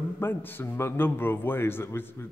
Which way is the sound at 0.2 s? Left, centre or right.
Left.